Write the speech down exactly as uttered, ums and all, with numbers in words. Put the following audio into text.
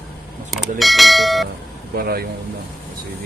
Mas madali po ito sa kumpara yung una kasi.